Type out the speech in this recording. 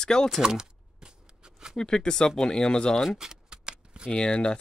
Skeleton. We picked this up on Amazon, and I